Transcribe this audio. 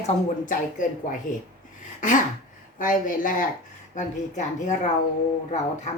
กังวลใจเกินกว่าเหตุ ไพ่ใบแรกบางทีการที่เราทำ